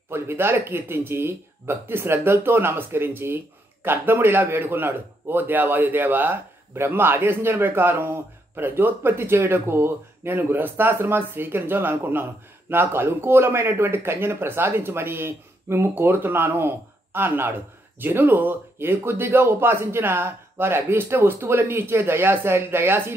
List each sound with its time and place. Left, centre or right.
0.1 s a man's voice: right